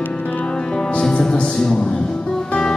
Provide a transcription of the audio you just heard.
Senza passione.